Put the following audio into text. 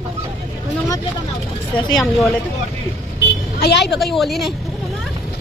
ꯁꯤꯗꯁꯨ ꯌꯥꯝ ꯌꯣꯜꯂꯦ꯫ ꯑꯌꯥꯏꯕꯒ ꯌꯣꯜꯂꯤꯅꯦ꯫